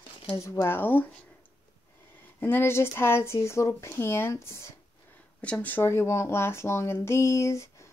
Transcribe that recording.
as well. And then it just has these little pants, which I'm sure he won't last long in these.